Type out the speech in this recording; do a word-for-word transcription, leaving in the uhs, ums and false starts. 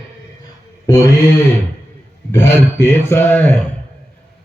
पोरी, घर तेच आहे.